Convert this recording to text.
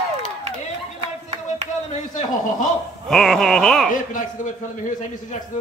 If you like to see the whip trail, let me hear you say ho ho ho. Ho ho ho. If you like to see the whip trail, let me hear you say Mr. Jackson.